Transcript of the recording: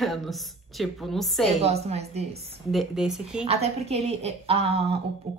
Anos. Tipo, não sei. Eu gosto mais desse. Desse aqui? Até porque o